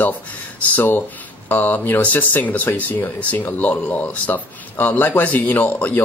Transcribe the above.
So you know, it's just sync. That's why you're seeing a lot of stuff. Likewise, you know,